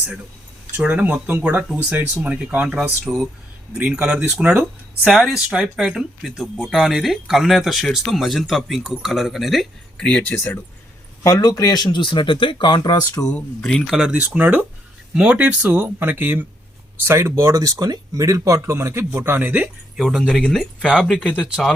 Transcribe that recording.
చూడండి, మొత్తం కూడా టూ సైడ్స్ మనకి contrast green colour తీసుకున్నాడు. Sari stripe pattern with buta అనేది కల్నేత షేడ్స్ తో magenta pink colour అనేది క్రియేట్ చేశాడు. పళ్ళు క్రియేషన్ చూసినట్టయితే contrast green colour తీసుకున్నాడు. మోటివ్స్ మనకి సైడ్ బార్డర్ తీసుకొని మిడిల్ పార్ట్ లో మనకి బుటా అనేది ఇవ్వడం జరిగింది. ఫ్యాబ్రిక్ అయితే చాలా.